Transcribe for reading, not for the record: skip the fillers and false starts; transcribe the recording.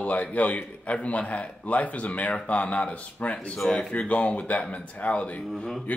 Like, yo, everyone had, life is a marathon, not a sprint. So if you're going with that mentality, you're